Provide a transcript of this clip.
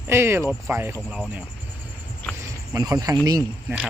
เออรถไฟของเราเนี่ย มันค่อนข้างนิ่งนะครับ